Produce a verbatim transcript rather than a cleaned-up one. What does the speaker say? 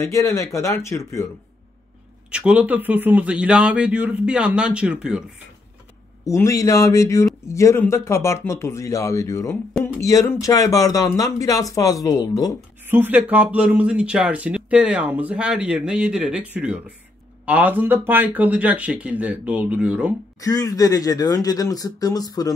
Gelene kadar çırpıyorum. Çikolata sosumuzu ilave ediyoruz. Bir yandan çırpıyoruz. Unu ilave ediyorum. Yarım da kabartma tozu ilave ediyorum. Un yarım çay bardağından biraz fazla oldu. Sufle kaplarımızın içerisini tereyağımızı her yerine yedirerek sürüyoruz. Ağzında pay kalacak şekilde dolduruyorum. iki yüz derecede önceden ısıttığımız fırın.